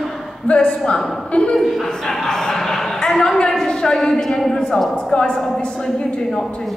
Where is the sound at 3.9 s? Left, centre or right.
Centre.